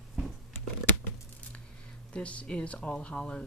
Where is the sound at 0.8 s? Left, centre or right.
Left.